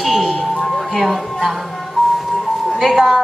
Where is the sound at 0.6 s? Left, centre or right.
Centre.